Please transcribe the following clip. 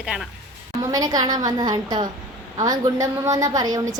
കാണാം. അമ്മമ്മേനെ കാണാൻ വന്നതാണ് കേട്ടോ. അവൻ ഗുണ്ടമ്മ എന്നാ പറയുക. ഉണ്ണി.